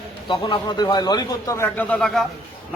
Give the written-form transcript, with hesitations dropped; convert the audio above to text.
তখন আপনাদের হয় লরি করতে হবে এক গাদা টাকা।